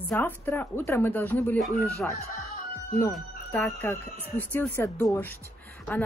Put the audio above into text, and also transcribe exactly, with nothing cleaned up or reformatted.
Завтра утром мы должны были уезжать. Но так как спустился дождь, а